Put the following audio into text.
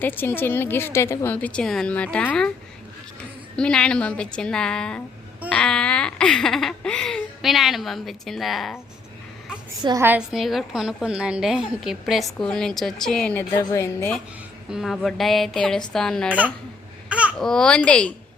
అయితే చిన్న చిన్న గిఫ్ట్ అయితే పంపించింది అనమాట. మీ నాయన పంపించిందా? మీ నాయన పంపించిందా? సుహాసిని కూడా కొనుక్కుందండి. ఇంక ఇప్పుడే స్కూల్ నుంచి వచ్చి నిద్రపోయింది. మా బుడ్డాయి అయితే ఏడుస్తూ ఉన్నాడు. ఓంది.